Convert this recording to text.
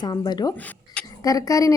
ಸಾಂಬಾರು. ತರಕಾರಿನ.